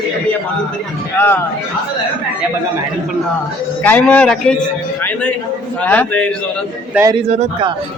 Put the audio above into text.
हा. या बघा, मॅडम पण. हा. काय मग राकेश? काय नाही, चालू तयारी जोरात. तयारी जोरात का?